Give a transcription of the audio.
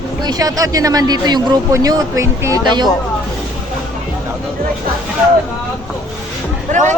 Uy, shout out nyo naman dito yung grupo nyo, 20 kayo. Pero.